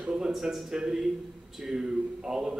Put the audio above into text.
Equivalent sensitivity to all of